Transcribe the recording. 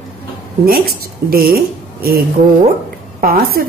Next day, a goat passed.